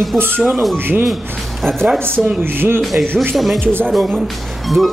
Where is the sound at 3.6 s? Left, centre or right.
Right.